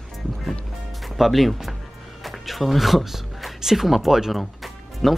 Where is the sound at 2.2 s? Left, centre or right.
Centre.